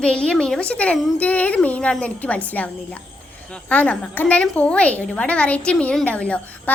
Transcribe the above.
വലിയ മീൻ, പക്ഷെ ഇതിൽ എന്തേത് മീനാണെന്ന് എനിക്ക് മനസ്സിലാവുന്നില്ല. നമുക്കെന്തായാലും പോവേ, ഒരുപാട് വെറൈറ്റി മീനുണ്ടാവുമല്ലോ.